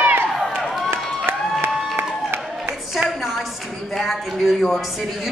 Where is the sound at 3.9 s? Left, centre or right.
Centre.